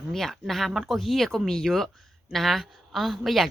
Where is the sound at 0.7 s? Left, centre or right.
Centre.